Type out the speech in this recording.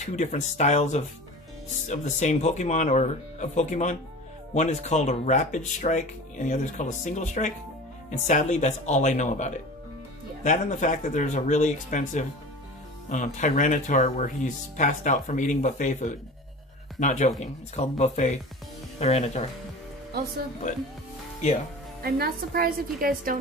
Two different styles of the same Pokemon or of Pokemon. One is called a Rapid Strike and the other is called a Single Strike. And sadly, that's all I know about it. Yeah. That and the fact that there's a really expensive Tyranitar where he's passed out from eating buffet food. Not joking. It's called Buffet Tyranitar. Also, but yeah. I'm not surprised if you guys don't